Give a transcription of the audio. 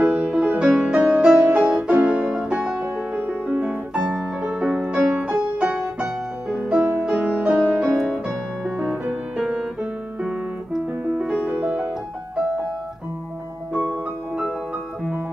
(no speech)